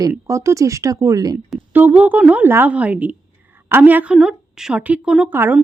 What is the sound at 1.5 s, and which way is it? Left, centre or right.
A woman's voice, right.